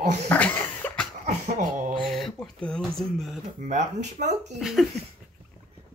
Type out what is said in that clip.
Oh. What the hell is in that? Mountain Smoky.